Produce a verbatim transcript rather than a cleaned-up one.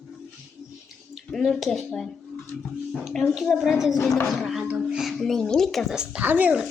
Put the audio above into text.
Ну, кисле. Я хотіла брати з виноградом. Мене Емілька заставила.